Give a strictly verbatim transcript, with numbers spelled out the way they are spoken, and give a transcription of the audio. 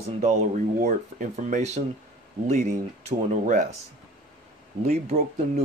Dollar reward for information leading to an arrest. Lee broke the news.